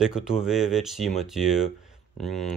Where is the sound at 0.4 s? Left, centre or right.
Centre.